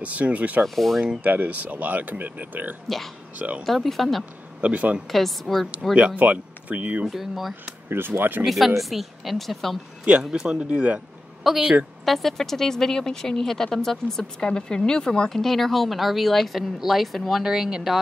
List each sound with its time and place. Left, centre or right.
0.0 s speech: right
0.7 s a woman's voice: centre
1.2 s speech: right
3.6 s a woman's voice: centre
4.6 s speech: right
5.1 s a woman's voice: centre
5.9 s speech: right
7.1 s a woman's voice: centre
8.1 s speech: right
8.5 s a woman's voice: centre
10.2 s speech: centre
10.5 s speech: right
11.4 s a woman's voice: centre
17.4 s speech: centre